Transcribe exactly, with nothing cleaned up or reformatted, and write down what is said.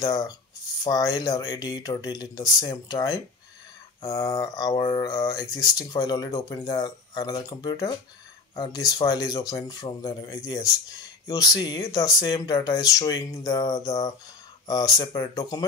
The file or edit or delete in the same time. Uh, our uh, existing file already open in the another computer, and this file is open from the, yes, you see the same data is showing the the uh, separate document.